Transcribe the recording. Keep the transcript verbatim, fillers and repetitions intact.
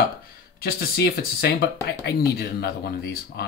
Just to see if it's the same, but I, I needed another one of these.